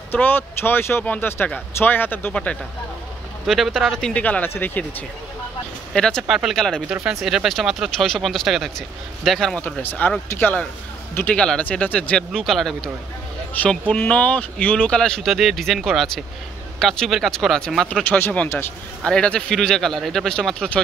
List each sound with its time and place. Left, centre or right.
0.1 s speech: left
3.4 s speech: centre
4.0 s speech: centre
5.9 s speech: centre
6.2 s speech: centre
6.5 s speech: centre
6.9 s speech: centre
9.8 s speech: left
11.2 s speech: centre
12.4 s speech: centre
13.9 s speech: left
15.0 s speech: centre
15.2 s speech: centre
18.0 s speech: left